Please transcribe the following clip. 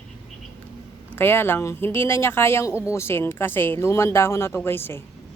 Kaya lang, hindi na niya kayang ubusin kasi lumang dahon na to guys eh.